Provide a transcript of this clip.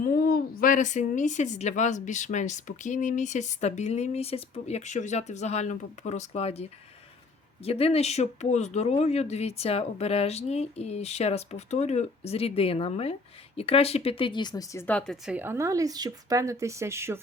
Тому вересень місяць для вас більш-менш спокійний місяць, стабільний місяць, якщо взяти в загальному по розкладі. Єдине, що по здоров'ю, дивіться, обережні, і ще раз повторюю, з рідинами. І краще піти дійсності здати цей аналіз, щоб впевнитися, що